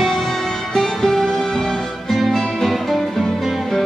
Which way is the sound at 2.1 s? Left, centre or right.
Centre.